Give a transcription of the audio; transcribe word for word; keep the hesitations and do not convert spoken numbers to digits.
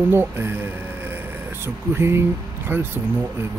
の、えー、食品配送のご